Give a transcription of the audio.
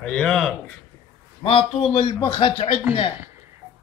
حياك. ما طول البخت عندنا.